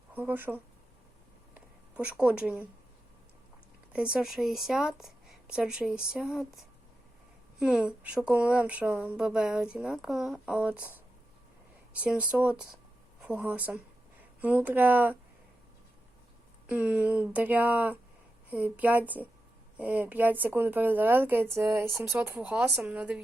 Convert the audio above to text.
Хорошо. Пошкодження. 560, 560. Ну, що КМ, що ББ одинаково, а от 700 фугасом. Ну, для 5 секунд перезарядки це 700 фугасом на.